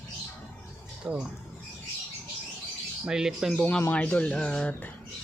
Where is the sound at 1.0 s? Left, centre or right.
Centre.